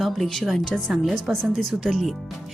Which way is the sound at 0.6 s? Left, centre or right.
Centre.